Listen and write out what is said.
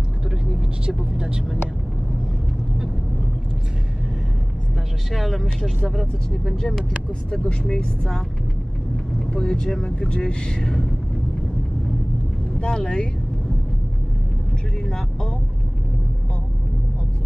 Których nie widzicie, bo widać mnie. Zdarza się, ale myślę, że zawracać nie będziemy, tylko z tegoż miejsca pojedziemy gdzieś dalej, czyli na o co?